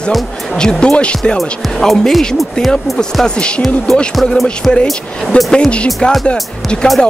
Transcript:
De duas telas. Ao mesmo tempo você está assistindo dois programas diferentes, depende de cada